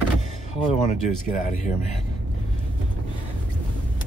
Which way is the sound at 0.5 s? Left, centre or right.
Centre.